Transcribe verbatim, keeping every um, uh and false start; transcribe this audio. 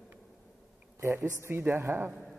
Er ist wie der Herr.